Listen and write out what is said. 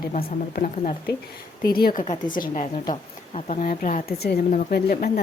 സമർപ്പണമൊക്കെ നടത്തി തിരിയൊക്കെ കത്തിച്ചിട്ടുണ്ടായിരുന്നു കേട്ടോ. അപ്പോൾ അങ്ങനെ പ്രാർത്ഥിച്ച് കഴിഞ്ഞപ്പോൾ നമുക്ക് വലിയ എന്താ.